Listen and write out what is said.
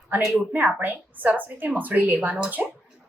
અને લોટને આપણે સરસ રીતે મસળી લેવાનો છે.